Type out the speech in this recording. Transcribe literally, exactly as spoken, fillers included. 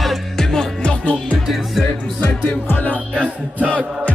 Immer noch nur mit denselben seit dem allerersten Tag.